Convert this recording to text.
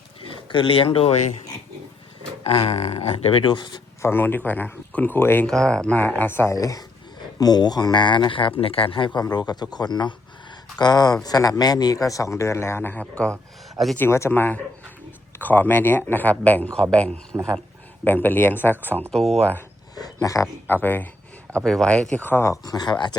คือเลี้ยงโดย เดี๋ยวไปดูฝั่งนู้นดีกว่านะ คุณครูเองก็มาอาศัยหมูของน้านะครับ ในการให้ความรู้กับทุกคนเนาะ ก็สำหรับแม่นี้ก็2 เดือนแล้วนะครับ ก็เอาจริงๆว่าจะมาขอแม่เนี้ยนะครับ แบ่งขอแบ่งนะครับ แบ่งไปเลี้ยงสักสองตัวนะครับ เอาไปไว้ที่คอกนะครับ อาจจะ